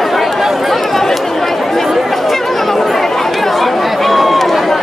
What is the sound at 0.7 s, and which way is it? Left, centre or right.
Speech, centre.